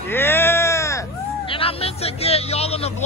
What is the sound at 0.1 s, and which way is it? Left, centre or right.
Speech, centre.